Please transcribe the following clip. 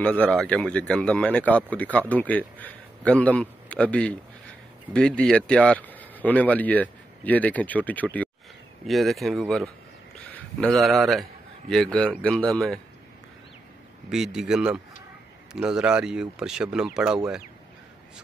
नज़र आ गया मुझे गंदम। मैंने कहा आपको दिखा दूं कि गंदम अभी बीज दी है, तैयार होने वाली है। ये देखें छोटी छोटी, ये देखें व्यूवर नज़र आ रहा है, ये गंदम है, बीज दी गंदम नज़र आ रही है। ऊपर शबनम पड़ा हुआ है।